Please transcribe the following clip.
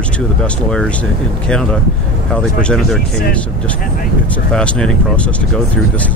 Two of the best lawyers in Canada, how they presented their case, and just it's a fascinating process to go through. Just.